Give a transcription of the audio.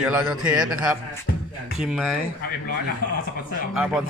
เดี๋ยวเราจะ test นะครับ ชิมไหม เอาM100เอาสปอนเซอร์ เอาบอล